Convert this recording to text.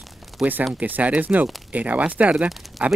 Pues aunque Sarah Snow era bastarda,